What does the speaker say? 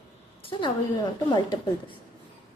So now we want to multiple this.